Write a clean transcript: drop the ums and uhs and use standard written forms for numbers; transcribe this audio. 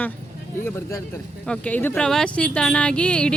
ಹೀಗೆ ಬರ್ತಾ ಇರ್ತಾರೆ. ಓಕೆ, ಇದು ಪ್ರವಾಸಿ ತಾಣ ಆಗಿ ಇಡೀ.